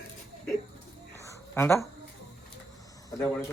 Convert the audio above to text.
വേണ്ട.